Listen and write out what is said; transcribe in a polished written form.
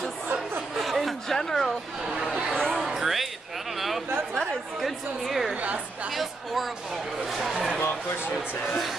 Just in general. Great. I don't know. That is good to hear. Feels horrible. Well, of course you would say that.